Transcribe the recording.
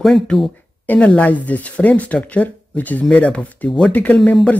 going to analyze this frame structure, which is made up of the vertical members.